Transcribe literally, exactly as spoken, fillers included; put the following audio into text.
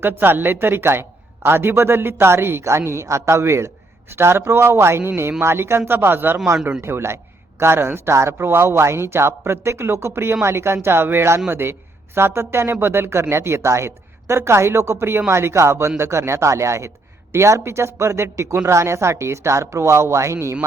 चाललंय तरी काय? आधी बदलली तारीख आणि आता वेळ. स्टार प्रवाह वाहिनीने मालिकांचा बाजार मांडून ठेवलाय. कारण स्टार प्रवाह वाहिनीच्या प्रत्येक लोकप्रिय मालिकांच्या वेळांमध्ये सातत्याने बदल करण्यात येत आहेत, तर काही लोकप्रिय मालिका बंद करण्यात आल्या आहेत. टी आर पीच्या स्पर्धेत टिकून राहण्यासाठी स्टार प्रवाह वाहिनी.